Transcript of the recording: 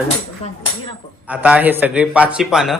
आता हे सगळे पाचही पानं.